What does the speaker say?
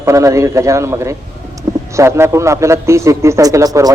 अधिकारी गजानन मगरे. शासनाकडून आपल्याला 30-31 तारखेला परवानगी.